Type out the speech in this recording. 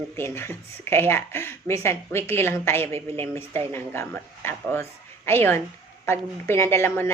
Maintenance. Kaya, minsan, weekly lang tayo bibili, mister, ng gamot. Tapos, ayun, pag pinadala mo na.